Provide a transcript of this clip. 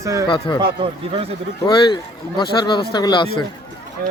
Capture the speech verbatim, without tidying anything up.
পাথর। পাথর ডিফারেন্স। ওই বসার ব্যবস্থাগুলো আছে।